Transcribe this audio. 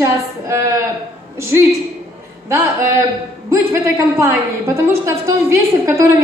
Сейчас жить, да, быть в этой компании, потому что в том весе, в котором